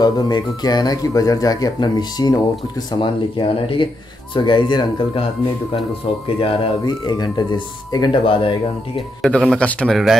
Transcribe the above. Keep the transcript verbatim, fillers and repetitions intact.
अब मेरे को क्या है ना कि बाजार जाके अपना मशीन और कुछ कुछ सामान लेके आना है, ठीक है। सो गाइस यार अंकल का हाथ में दुकान को सौंप के जा रहा है, अभी एक घंटा जैस एक घंटा बाद आएगा हम, ठीक है। दुकान में कस्टमर।